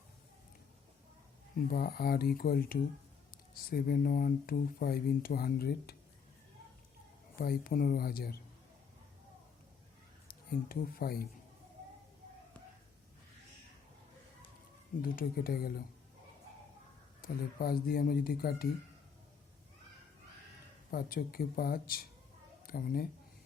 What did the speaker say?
বা R equal to 7125 into 100 by 15,000 into 5। দুটো কেটে গেল। তাহলে 5 দিয়ে আমরা যদি কাটি, 5 চক্কে 5, তার মানে।